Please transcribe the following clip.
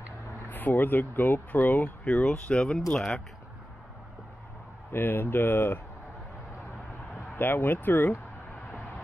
For the GoPro Hero7 Black, and that went through.